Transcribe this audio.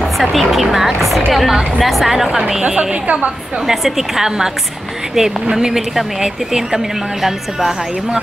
Sa TK Maxx. Pero nasa ano kami? Nasa TK Maxx kami. Nasa TK Maxx. Di, mamimili kami. Ay, titingin kami ng mga gamit sa bahay. Yung mga